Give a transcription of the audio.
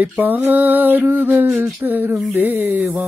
பாறுதல் தரும் தேவா.